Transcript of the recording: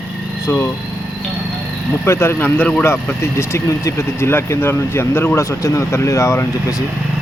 So 30 తారీఖున అందరూ కూడా ప్రతి డిస్టిక్ నుంచి, ప్రతి జిల్లా కేంద్రాల నుంచి అందరూ కూడా స్వచ్ఛందంగా తరలి రావాలని చెప్పేసి.